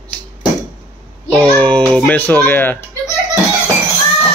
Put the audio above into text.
ओ, miss हो गया।